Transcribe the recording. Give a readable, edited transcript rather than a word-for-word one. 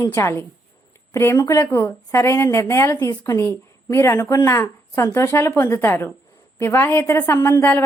ప్రేమికులకు సరైన నిర్ణయాలు తీసుకుని మీరు అనుకున్న సంతోషాలు పొందుతారు. వివాహేతర సంబంధాల.